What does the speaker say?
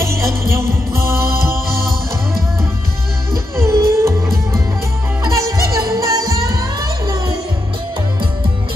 ឲ្យខ្ញុំផង ប្តីខ្ញុំនៅហើយនៅ។